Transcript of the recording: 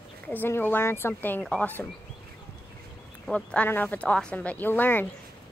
Because then you'll learn something awesome. Well, I don't know if it's awesome, but you'll learn.